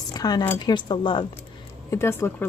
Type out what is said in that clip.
Kind of, here's the love. It does look really